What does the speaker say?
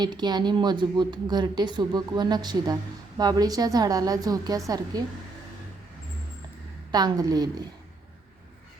नेटके आणि मजबूत, घरटे सुबक व नक्षीदार. बाभळीच्या झाडाला झोक्यासारखे टांगलेले.